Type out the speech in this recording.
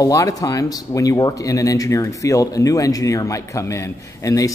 A lot of times when you work in an engineering field, a new engineer might come in and they